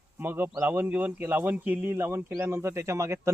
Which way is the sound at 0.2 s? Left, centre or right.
Right.